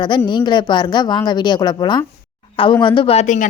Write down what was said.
நீங்களே பாருங்கள். வாங்க வீடியோக்குள்ளே போகலாம். அவங்க வந்து பார்த்தீங்கன்னா.